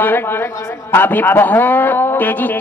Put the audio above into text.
अभी बहुत तेजी।